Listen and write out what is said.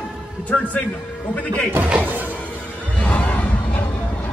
Return signal. Open the gate.